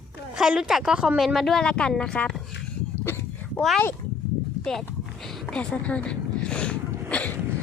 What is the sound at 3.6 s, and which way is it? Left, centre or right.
Speech, centre.